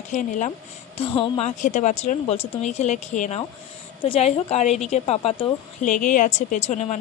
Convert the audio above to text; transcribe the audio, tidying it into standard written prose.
খেয়ে নিলাম। তো মা খেতে পারছিল না, বলছে তুমি খেলে খেয়ে নাও। তো যাই হোক, আর এইদিকে পাপা তো লেগেই আছে পেছনে, মানে।